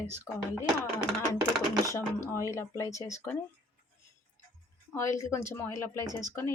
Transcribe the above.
చేసుకోవాలి. హ్యాండ్కి కొంచెం ఆయిల్ అప్లై చేసుకొని, ఆయిల్కి కొంచెం ఆయిల్ అప్లై చేసుకొని.